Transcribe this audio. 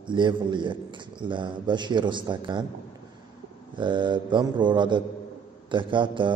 Level 1 لە بەشی ڕستەکان بەمڕۆ دەکاتە.